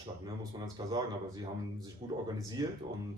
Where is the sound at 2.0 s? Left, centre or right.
Centre.